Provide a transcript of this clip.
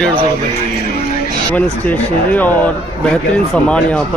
150 रुपये। One stationery और बेहतरीन सामान यहाँ पर।